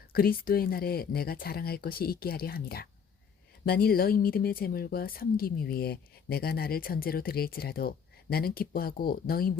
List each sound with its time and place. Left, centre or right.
0.1 s a woman's voice: left